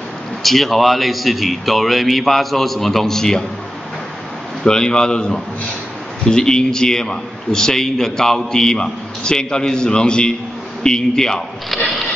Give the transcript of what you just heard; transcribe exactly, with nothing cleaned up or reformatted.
其实好话类似题，哆来咪发嗦什么东西啊？哆来咪发嗦是什么？就是音阶嘛，就声音的高低嘛。声音高低是什么东西？音调。